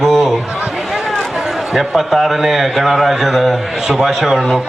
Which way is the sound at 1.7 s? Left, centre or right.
Centre.